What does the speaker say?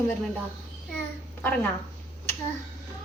വരുന്നുണ്ടോ? ഉറങ്ങാ.